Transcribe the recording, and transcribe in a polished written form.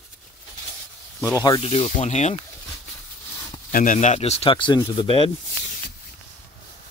A little hard to do with one hand. And then that just tucks into the bed.